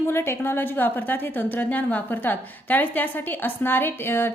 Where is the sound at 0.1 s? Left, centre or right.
Left.